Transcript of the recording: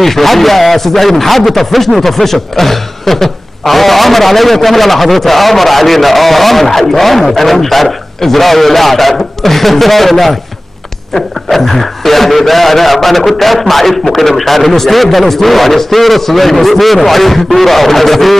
حد يا أستاذ ايمن، حد طفشني وطفشك. تآمر عليا وتآمر على حضرتك. تآمر علينا. تآمر. أنا مش عارف. ازرعوا ولعب. ازرعوا ولعب. يعني ده أنا كنت اسمع اسمه كده مش عارف. الأسطورة، ده الأسطورة. الأسطورة السوداني. الأسطورة. أسطورة أو حاجة.